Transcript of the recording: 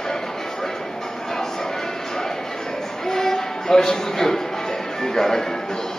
はい、深呼吸。いいから。